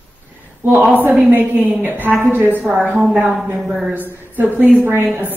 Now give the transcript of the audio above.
We'll also be making packages for our homebound members, so please bring a